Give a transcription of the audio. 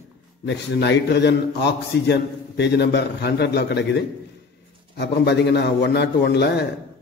Next nitrogen, oxygen page number 100ல கிடைக்குது. அப்புறம் பார்த்தீங்கன்னா 101ல.